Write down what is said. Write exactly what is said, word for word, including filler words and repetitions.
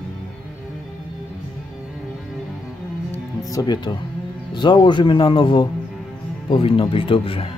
Więc sobie to założymy na nowo. Powinno być dobrze.